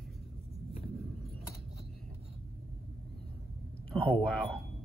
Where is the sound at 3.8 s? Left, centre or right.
Centre.